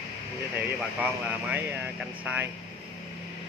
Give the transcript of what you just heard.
Giới thiệu với bà con là máy Kansai.